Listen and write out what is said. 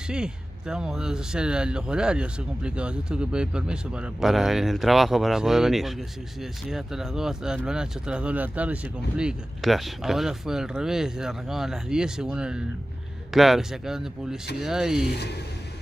Sí, estamos, o sea, los horarios son complicados. Yo tengo que pedir permiso para poder Para en el trabajo para poder venir. Porque si es hasta las 2, hasta el Banacho hasta las 2 de la tarde se complica. Claro. Ahora fue al revés, arrancaban a las 10 según el que sacaron de publicidad y.